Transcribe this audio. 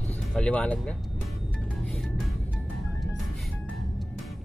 Maliwanag na.